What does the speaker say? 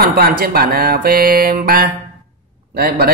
Hoàn toàn trên bản V3. Đấy, và đây.